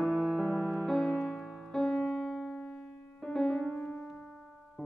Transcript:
(no speech)